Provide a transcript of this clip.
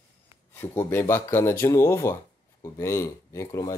Ficou bem bacana de novo, ó. Ficou bem, bem cromadinho.